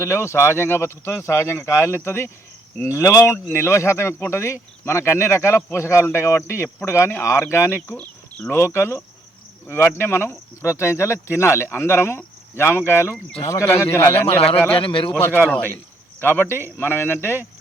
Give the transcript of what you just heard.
లేవు, సహజంగా బతుకుతుంది, సహజంగా కాయలు ఇస్తుంది, నిల్వ శాతం ఎక్కువ ఉంటుంది, మనకు అన్ని రకాల పోషకాలు ఉంటాయి. కాబట్టి ఎప్పుడు కానీ ఆర్గానిక్, లోకల్ వాటిని మనం ప్రోత్సహించాలి, తినాలి. అందరము జామకాయలు పుష్కలంగా తినాలి, అన్ని రకాల పోషకాలు ఉంటాయి. కాబట్టి మనం ఏంటంటే.